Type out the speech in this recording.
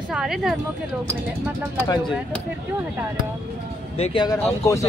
सारे धर्मों के लोग मिले, मतलब लगे हुए हैं, तो फिर क्यों हटा रहे हो आप? देखिए, अगर हम कोशिश।